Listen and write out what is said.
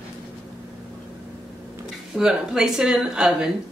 We're going to place it in the oven.